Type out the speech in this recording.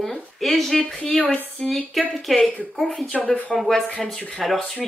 Et j'ai pris aussi cupcake confiture de framboise crème sucrée. Alors celui-là,